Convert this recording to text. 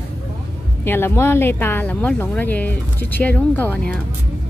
Nhà là mua lê ta là mua lông ra gì chứ chia đúng cầu nè.